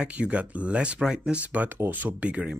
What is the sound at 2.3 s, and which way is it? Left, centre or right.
Speech, right.